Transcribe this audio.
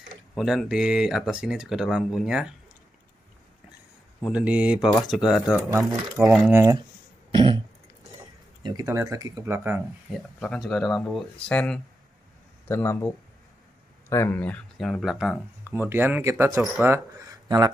Kemudian di atas ini juga ada lampunya. Kemudian di bawah juga ada lampu kolongnya ya. Yuk kita lihat lagi ke belakang. Ya, belakang juga ada lampu sen dan lampu rem ya yang di belakang. Kemudian kita coba nyalakan.